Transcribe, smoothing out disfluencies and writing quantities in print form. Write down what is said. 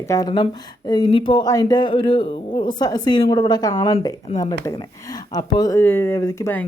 കാരണം ഇനിയിപ്പോൾ അതിന്റെ ഒരു സീനും കൂടെ ഇവിടെ കാണണ്ടേ എന്ന് പറഞ്ഞിട്ടിങ്ങനെ. അപ്പോൾ രേവതിക്ക്.